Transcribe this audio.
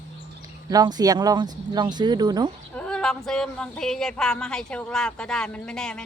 ลองเสียงลองซื้อดูเนาะ เออลองซื้อบางทียายพามาให้โชคลาภก็ได้มันไม่แน่ไม่